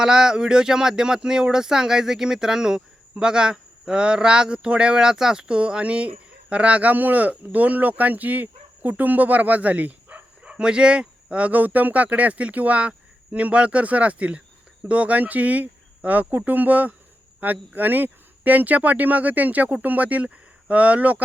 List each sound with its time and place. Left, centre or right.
0.0 s speech: centre; by 10.2 s right
10.4 s speech: centre